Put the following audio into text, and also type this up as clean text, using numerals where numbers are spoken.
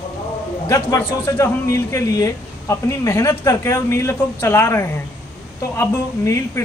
गत वर्षों से जब हम मील के लिए अपनी मेहनत करके और मील को चला रहे हैं, तो अब मील।